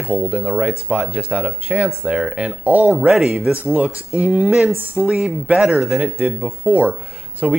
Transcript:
Hold in the right spot just out of chance there, and already this looks immensely better than it did before. So we